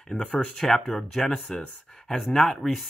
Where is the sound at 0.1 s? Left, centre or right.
Left.